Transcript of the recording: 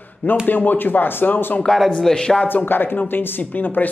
não tenho motivação, sou um cara desleixado, sou um cara que não tem disciplina para